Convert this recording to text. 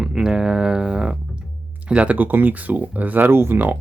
Dla tego komiksu zarówno